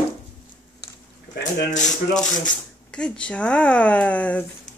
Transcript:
Put the hand and rip it open. Good job.